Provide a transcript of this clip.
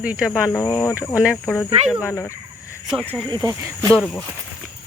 দুইটা বানর, অনেক বড় দুইটা বানর। চল চল, এটা ধরবো।